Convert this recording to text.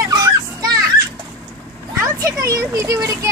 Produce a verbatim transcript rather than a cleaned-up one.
Stop. I will tickle you if you do it again.